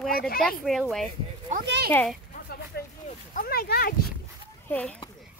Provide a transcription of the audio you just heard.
We're the Deaf Railway. Okay. Okay. Oh my gosh. Okay.